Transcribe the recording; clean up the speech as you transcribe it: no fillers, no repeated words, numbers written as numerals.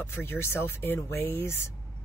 Up for yourself in ways.